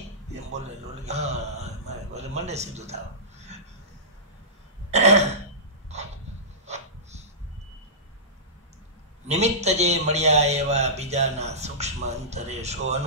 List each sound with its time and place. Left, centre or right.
0.3 s a man's voice: centre
4.9 s throat clearing: centre
6.6 s a sound: centre
9.3 s a man's voice: centre